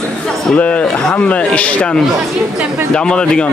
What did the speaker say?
Ular hamma ishdan dam oladigan.